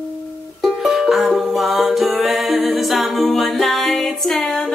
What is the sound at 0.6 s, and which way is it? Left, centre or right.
Music, centre.